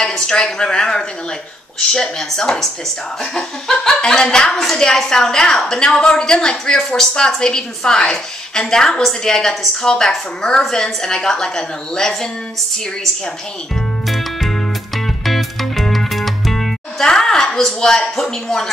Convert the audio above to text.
And strike and whatever. And I remember thinking like, well, shit, man, somebody's pissed off. And then that was the day I found out. But now I've already done like 3 or 4 spots, maybe even 5. And that was the day I got this call back from Mervyn's, and I got like an 11 series campaign. That was what put me more in the